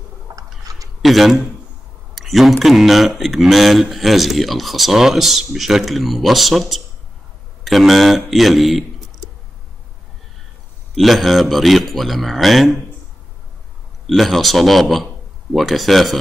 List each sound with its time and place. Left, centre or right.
0.3 s a sound: right
1.0 s a man's voice: centre
2.1 s a sound: centre
2.6 s speech: centre
11.0 s speech: centre
14.0 s speech: centre